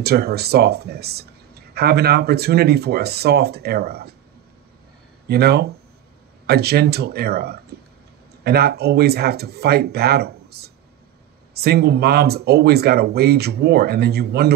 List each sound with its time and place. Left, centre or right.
0.0 s speech: right
5.3 s speech: right